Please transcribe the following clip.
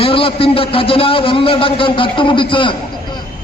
കേരളത്തിന്റെ ഖജനാവ് ഒന്നടങ്കം കട്ടുമുടിച്ച്.